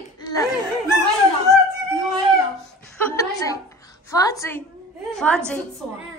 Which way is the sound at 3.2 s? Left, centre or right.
Centre.